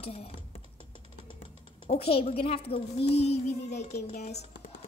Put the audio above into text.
Okay, we're gonna have to go really, really late game, guys.